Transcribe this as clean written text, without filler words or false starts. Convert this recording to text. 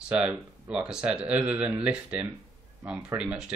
So, like I said, other than lifting, I'm pretty much